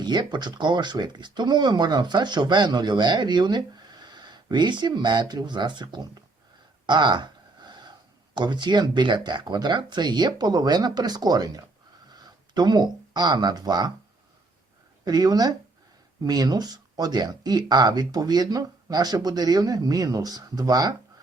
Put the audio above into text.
Є початкова швидкість. Тому ми можемо написати, що V0 рівне 8 метрів за секунду. А коефіцієнт біля t квадрат — це є половина прискорення. Тому А на 2 рівне мінус 1. І А, відповідно, наше буде рівне мінус 2.